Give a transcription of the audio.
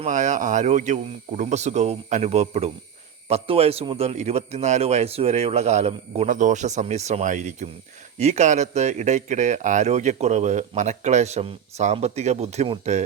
ആരോഗ്യവും കുടുംബസുഖവും അനുഭവപ്പെടും. 10 വയസ്സു മുതൽ 24 വയസ്സുവരെയുള്ള കാലം ഗുണദോഷ സമ്മിശ്രമായിരിക്കും. ഈ കാലത്ത് ഇടയ്ക്കിടെ ആരോഗ്യക്കുറവ്, മനക്ലേശം, സാമ്പത്തിക ബുദ്ധിമുട്ട്.